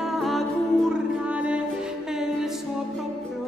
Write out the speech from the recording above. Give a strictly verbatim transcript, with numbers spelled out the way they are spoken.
Naturale e il suo proprio.